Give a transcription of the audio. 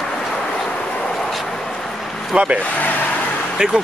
Va ben. E con